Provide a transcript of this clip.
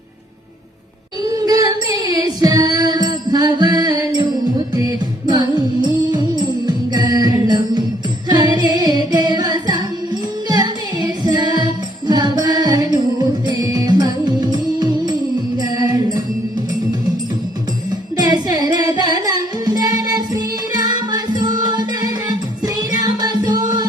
സംഗമേശ ഭവനുതേ മംഗളം. ഹരേ ദേവ സംഗമേശ ഭവനുതേ മംഗളം. ദശരഥ നന്ദന ശ്രീരാമ സോദര ശ്രീരാമ.